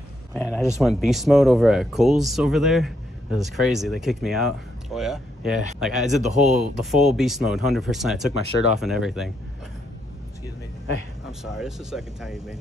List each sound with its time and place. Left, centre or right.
0.3 s a man's voice: centre
6.0 s a man's voice: centre
6.7 s speech: centre
11.5 s speech: centre